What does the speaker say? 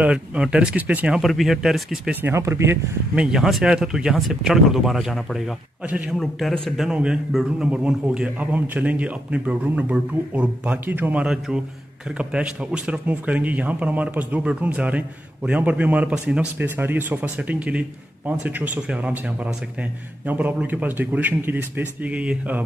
Terrace की space यहाँ पर भी है, टेरेस की स्पेस यहाँ पर भी है। मैं यहाँ से आया था तो यहाँ से चढ़ कर दोबारा जाना पड़ेगा। अच्छा जी, हम लोग टेरेस से डन हो गए, बेडरूम नंबर 1 हो गया। अब हम चलेंगे अपने बेडरूम नंबर 2 और बाकी जो हमारा जो घर का पैच था उस तरफ मूव करेंगे। यहाँ पर हमारे पास 2 बेडरूम्स आ रहे हैं और यहाँ पर भी हमारे पास इनफ स्पेस आ रही है सोफ़ा सेटिंग के लिए। 5 से 6 सोफे आराम से यहाँ पर आ सकते हैं। यहाँ पर आप लोग के पास डेकोरेशन के लिए स्पेस दी गई है।